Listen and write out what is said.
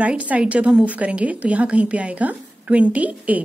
Right side जब हम move करेंगे तो यहाँ कहीं पे आएगा 28।